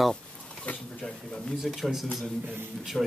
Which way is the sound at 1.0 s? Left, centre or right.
Centre.